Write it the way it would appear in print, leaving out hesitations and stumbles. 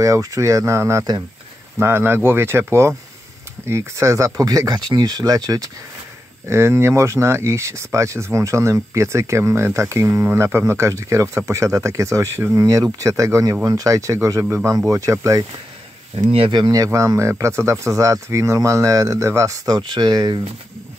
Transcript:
Ja już czuję na głowie ciepło i chcę zapobiegać niż leczyć. Nie można iść spać z włączonym piecykiem takim, na pewno każdy kierowca posiada takie coś. Nie róbcie tego, nie włączajcie go, żeby wam było cieplej. Nie wiem, niech wam pracodawca załatwi normalne Webasto czy